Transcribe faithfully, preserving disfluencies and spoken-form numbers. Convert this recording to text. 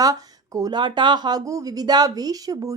ಕೋಲಾಟ ಹಾಗೂ ವಿವಿಧ ವೇಷಭೂಷಣ.